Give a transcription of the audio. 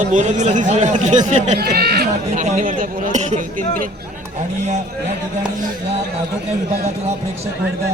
आणि या ठिकाणी या नागोठणे विभागातील हा प्रेक्षक वर्ग.